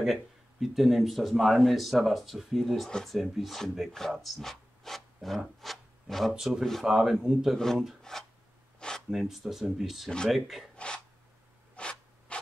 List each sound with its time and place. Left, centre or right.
0.0 s speech: centre
6.3 s speech: centre
6.6 s speech: centre
7.5 s speech: centre
8.7 s a sound: centre
9.1 s speech: centre
10.0 s speech: centre
10.8 s a sound: centre